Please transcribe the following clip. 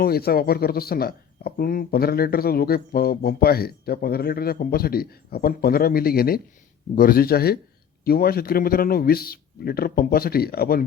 याचा वापर करत असताना आपण 15 लिटरचा जो काही पंप आहे, त्या 15 लिटरच्या पंपासाठी आपण 15 मिली घेणे गरजेचे आहे किंवा शेतकरी मित्रांनो, 20 लिटर पंपासाठी आपण.